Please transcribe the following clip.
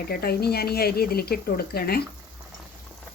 കേട്ടോ. ഇനി ഞാൻ ഈ അരി ഇതിലേക്ക് ഇട്ട് കൊടുക്കുകയാണേ.